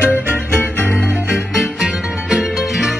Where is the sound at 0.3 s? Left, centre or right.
Left.